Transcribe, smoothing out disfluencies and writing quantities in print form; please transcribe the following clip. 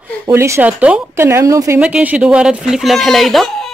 و les châteaux كنعملهم فيما كاين شي دوارات فليفله بحال هيدا.